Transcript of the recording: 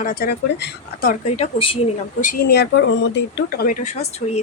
নাড়াচাড়া করে তরকারিটা কষিয়ে নিলাম। কষিয়ে নেওয়ার পর ওর মধ্যে একটু টমেটো সস ছড়িয়ে।